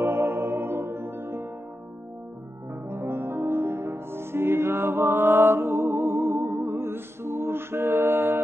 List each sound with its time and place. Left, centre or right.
0.0 s music: right
2.9 s music: right
7.9 s mantra: right